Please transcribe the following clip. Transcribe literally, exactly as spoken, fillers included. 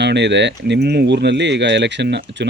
ಚುನಾವಣೆ ಇದೆ ನಿಮ್ಮ ಊರಿನಲ್ಲಿ ಈಗ ಎಲೆಕ್ಷನ್ ಚುನಾವಣೆ.